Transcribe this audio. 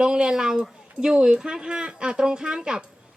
โรงเรียนเราอยู่ข้างๆตรงข้ามกับ